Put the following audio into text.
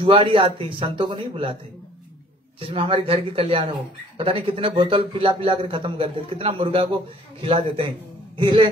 जुआरी आती, संतों को नहीं बुलाते, जिसमें हमारे घर की कल्याण हो। पता नहीं कितने बोतल पिला पिला कर खत्म करते, कितना मुर्गा को खिला देते हैं। इसलिए।